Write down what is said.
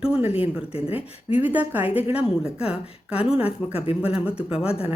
2ನಲ್ಲಿ ಏನು ಬರುತ್ತೆ ಅಂದರೆ, ವಿವಿಧ ಕಾಯ್ದೆಗಳ ಮೂಲಕ ಕಾನೂನಾತ್ಮಕ ಬೆಂಬಲ ಮತ್ತು ಪ್ರಾವಧಾನ.